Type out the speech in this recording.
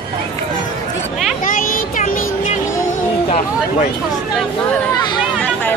Wait.